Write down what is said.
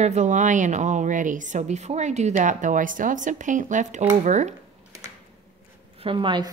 Of the lion already. So before I do that though, I still have some paint left over from my